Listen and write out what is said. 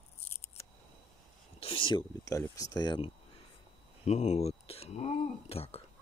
Все улетали постоянно. Ну вот так.